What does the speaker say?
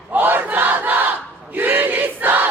Ortada Gülistan.